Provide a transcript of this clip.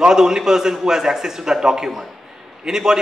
You are the only person who has access to that document. Anybody